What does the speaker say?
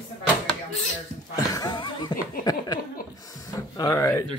Somebody go downstairs and find it. All right.